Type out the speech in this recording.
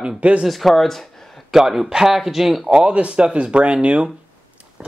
New business cards, got new packaging, all this stuff is brand new.